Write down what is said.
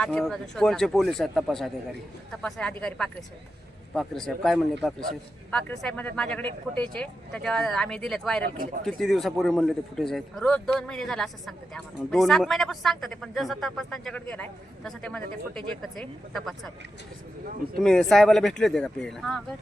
कोणचे पोलीस आहेत तपास अधिकारी? तपास अधिकारी पाखरे साहेब. पाखरे साहेब काय म्हणले पाखरे साहेब? पाखरे साहेब म्हणतात, माझ्याकडे एक फुटेज आहे, त्याच्यावर आम्ही दिलेत, व्हायरल केले. किती दिवसापूर्वी म्हणले ते फुटेज आहेत? रोज 2 महिने झाले असंच सांगतात ते आम्हाला. म्हणजे 7 महिन्यापासून सांगतात ते, पण जसं तपास त्यांच्याकडे गेलाय तसं ते म्हणतात ते फुटेज एकच आहे, तपास चालू आहे. तुम्ही साहेबाला भेटले होते का पेला?